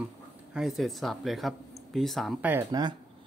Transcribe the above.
ให้เสร็จสับเลยครับ ปี 38 นะ